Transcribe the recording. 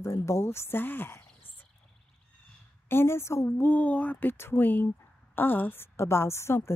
Both sides. And it's a war between us about something.